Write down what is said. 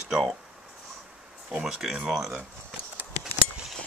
Dark. Almost getting light then.